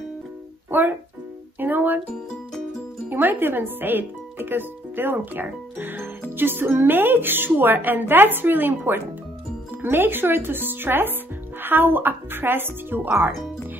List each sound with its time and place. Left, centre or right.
0.7 s music: right
3.1 s speech: right